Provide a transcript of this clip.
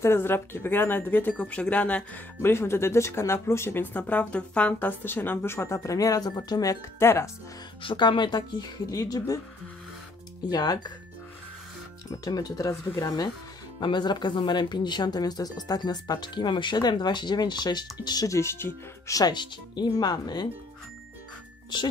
Cztery zdrapki wygrane, dwie tylko przegrane. Byliśmy wtedy dyszka na plusie, więc naprawdę fantastycznie nam wyszła ta premiera. Zobaczymy, jak teraz. Szukamy takich liczb jak... Zobaczymy, czy teraz wygramy. Mamy zdrapkę z numerem 50, więc to jest ostatnia z paczki. Mamy 7, 29, 6 i 36. I mamy